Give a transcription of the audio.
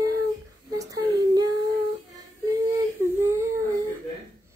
Last time you know.